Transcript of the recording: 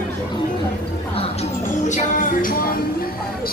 祝家庄。